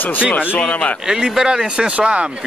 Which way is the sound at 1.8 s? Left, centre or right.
Right.